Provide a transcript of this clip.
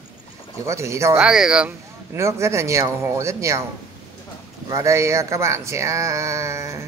Chỉ có thủy thôi. Quá ghê gớm. Nước rất là nhiều, hồ rất nhiều. Và đây các bạn sẽ.